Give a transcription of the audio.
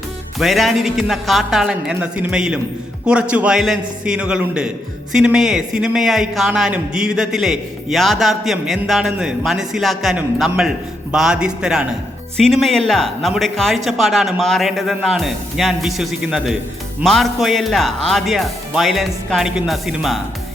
വരാനിരിക്കുന്ന കാട്ടാളൻ എന്ന സിനിമയിലും കുറച്ച് വയലൻസ് സീനുകളുണ്ട്. സിനിമയെ സിനിമയായി കാണാനും ജീവിതത്തിലെ യാഥാർത്ഥ്യം എന്താണെന്ന് മനസ്സിലാക്കാനും നമ്മൾ ബാധ്യസ്ഥരാണ്. സിനിമയല്ല, നമ്മുടെ കാഴ്ചപ്പാടാണ് മാറേണ്ടതെന്നാണ് ഞാൻ വിശ്വസിക്കുന്നത്. മാർക്കോയല്ല ആദ്യ വയലൻസ് കാണിക്കുന്ന സിനിമ.